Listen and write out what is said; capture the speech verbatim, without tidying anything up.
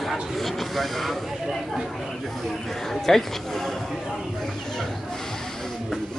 Kijk.